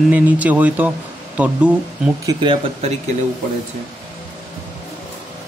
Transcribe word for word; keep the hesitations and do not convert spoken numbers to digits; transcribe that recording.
બંને નીચે હોય તો તો ડુ મુખ્ય ક્રિયાપદ તરીકે લેવું પડે છે.